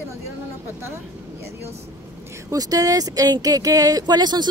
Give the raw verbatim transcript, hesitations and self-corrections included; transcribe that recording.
Nos dieron una patada y adiós. ¿Ustedes en qué, qué, cuáles son sus